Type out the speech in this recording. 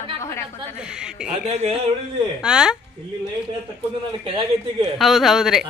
ಹೌದ್ ಹೌದ್ರಿ.